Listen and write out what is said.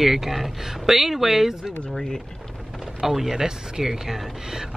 Scary kind. But anyways, it was red. Oh yeah, that's the scary kind.